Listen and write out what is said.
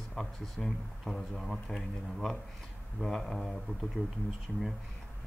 Access-in qurtaracağını təyin edən var və burada gördüyünüz kimi.